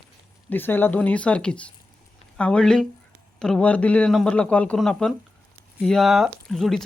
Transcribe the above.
दिसायला दोन्ही सारखीच. आवडली तर वर दिलेल्या नंबरला कॉल करून आपण या जोडीचा.